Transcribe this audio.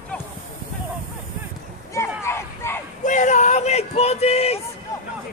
Where are we, buddies?